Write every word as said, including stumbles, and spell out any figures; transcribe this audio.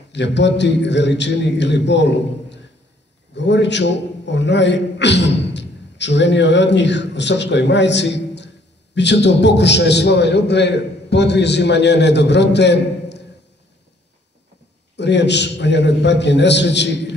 Ljepoti, veličini ili bolu. Govorit ću o najčuvenijoj od njih, o srpskoj majci. Biće to pokušaj slova ljubve, podvizima njene dobrote, riječ o njenoj patnji i nesreći.